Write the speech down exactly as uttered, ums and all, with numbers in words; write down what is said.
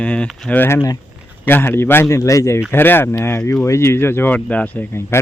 હવે હે ને ગાડી બાંધીને લઈ જાય ઘરે અને વ્યૂ હજી જો જોરદાર છે કંઈ.